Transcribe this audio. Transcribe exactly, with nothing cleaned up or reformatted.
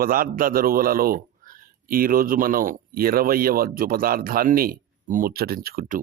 పదార్థ దరువులలో ఈరోజు మనం ఇరవయ్యవ ద్విపదార్థాన్ని ముచ్చటించుకుంటూ.